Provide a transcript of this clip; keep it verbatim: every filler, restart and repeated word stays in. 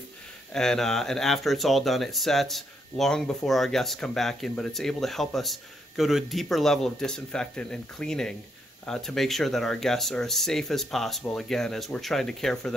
And, uh, and after it's all done, it sets long before our guests come back in, but it's able to help us go to a deeper level of disinfectant and cleaning uh, to make sure that our guests are as safe as possible, again, as we're trying to care for them.